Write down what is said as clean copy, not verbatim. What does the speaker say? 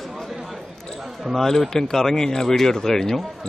നാല് ചുറ്റും കറങ്ങി ഞാൻ വീഡിയോ എടുത്തു കഴിഞ്ഞു.